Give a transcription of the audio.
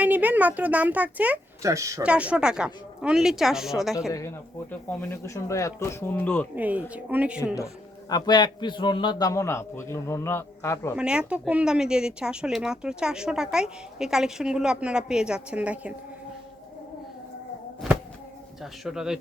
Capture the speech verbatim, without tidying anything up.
নেবেন, মাত্র দাম থাকছে চারশো। চারশো টাকা, অনলি চারশো। দেখেন। দেখেন আপু, এটা কমিউনিকেশনটা এত সুন্দর। এই যে অনেক সুন্দর। আপু, এক পিস রন্নার দামও না আপু, এগুলো রন্না কাট। মানে এত কম দামে দিয়ে দিচ্ছে আসলে, মাত্র চারশো টাকায় এই কালেকশনগুলো আপনারা পেয়ে যাচ্ছেন, দেখেন। চারশো টাকায়।